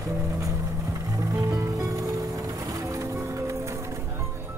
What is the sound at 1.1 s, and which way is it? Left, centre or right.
Music, right.